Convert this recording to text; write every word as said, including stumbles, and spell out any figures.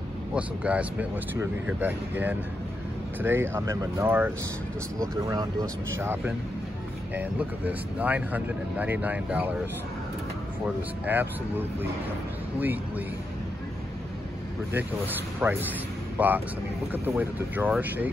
What's up guys, Midwest Two Review here back again. Today I'm in Menards, just looking around doing some shopping, and look at this, nine hundred ninety-nine dollars for this absolutely, completely ridiculous price box. I mean, look at the way that the jar is shaped.